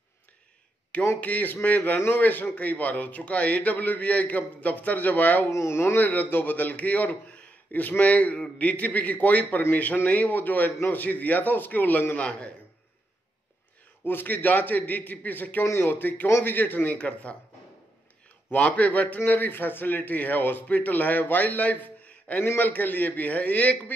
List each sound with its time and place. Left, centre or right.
1.0 s a man's voice: left
5.5 s speech: left
5.9 s a man's voice: left
12.2 s a man's voice: centre
14.0 s a man's voice: left
18.5 s a man's voice: left